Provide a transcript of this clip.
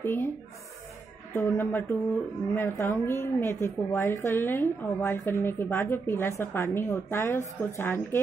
हैं। तो नंबर 2 मैं बताऊंगी, मेथी को बॉईल कर लें और बॉईल करने के बाद जो पीला सा पानी होता है उसको छान के।